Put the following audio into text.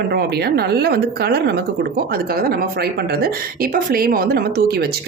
பண்ணுறோம் அப்படின்னா நல்லா வந்து கலர் நமக்கு கொடுக்கும். அதுக்காக தான் நம்ம ஃப்ரை பண்ணுறது. இப்போ ஃப்ளேமை வந்து நம்ம தூக்கி வச்சுக்கலாம்.